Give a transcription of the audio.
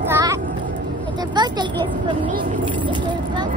Got. It's a birthday gift from me. It's a birthday.